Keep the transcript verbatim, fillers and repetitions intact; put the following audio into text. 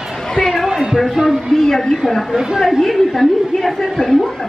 Pero el profesor Villa dijo, la profesora Jenny también quiere hacer permuta.